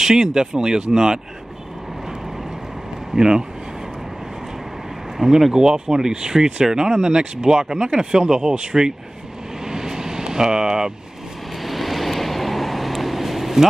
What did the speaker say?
Lachine definitely is not, you know. I'm gonna go off one of these streets there, not on the next block. I'm not gonna film the whole street. Not